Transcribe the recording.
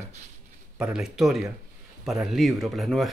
Para la historia, para el libro, para las nuevas.